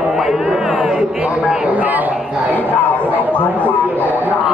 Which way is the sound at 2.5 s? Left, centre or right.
Left.